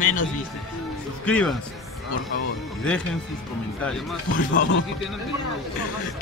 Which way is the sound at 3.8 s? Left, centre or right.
Centre.